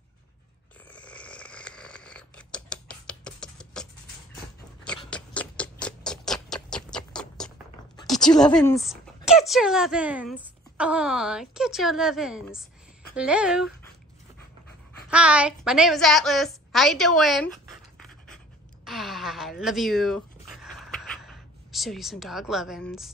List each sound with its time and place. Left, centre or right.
0.8 s snoring: centre
4.8 s a sound: centre
13.1 s a woman's voice: centre
15.0 s a woman's voice: centre
18.0 s pant: centre
18.9 s a sound: centre